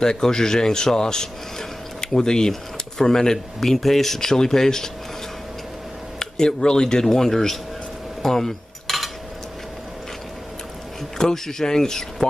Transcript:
That gochujang sauce with the fermented bean paste, chili paste, it really did wonders. Gochujang's